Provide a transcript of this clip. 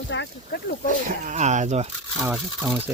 કેટલું કહું? આ જો આવા ઘઉં છે.